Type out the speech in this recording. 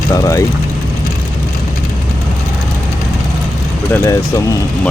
എത്താറായി. ഇവിടെ ലേശം.